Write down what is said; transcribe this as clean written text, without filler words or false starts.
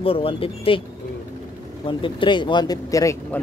150. 153, 153.